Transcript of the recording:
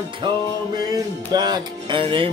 Coming back anymore.